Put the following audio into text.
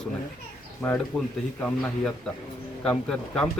नाही. माझ्याकडे कोणतंही काम नाही आत्ता. काम.